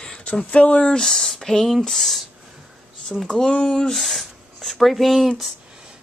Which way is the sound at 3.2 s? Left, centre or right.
Left.